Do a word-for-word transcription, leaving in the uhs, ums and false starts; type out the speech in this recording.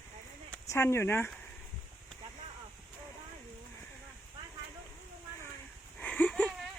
ชันอยู่นะ